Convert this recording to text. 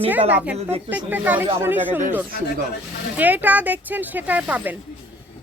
দেখেন, প্রত্যেকটা কালেকশনই সুন্দর, যেটা দেখছেন সেটাই পাবেন।